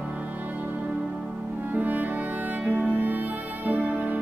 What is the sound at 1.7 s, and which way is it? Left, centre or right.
Music, right.